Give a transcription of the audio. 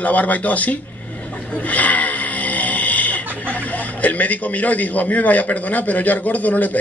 La barba y todo así. El médico miró y dijo: a mí me vaya a perdonar, pero yo al gordo no le pego.